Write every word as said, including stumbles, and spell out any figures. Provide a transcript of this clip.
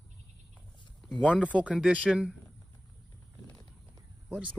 Wonderful condition. What is